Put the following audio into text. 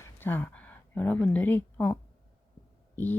자, 여러분들이 이